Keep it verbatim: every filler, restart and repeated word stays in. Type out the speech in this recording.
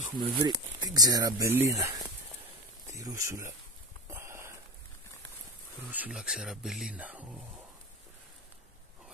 Έχουμε βρει την ξεραμπελίνα, τη ρούσουλα. Ρούσουλα ξεραμπελίνα. Oh.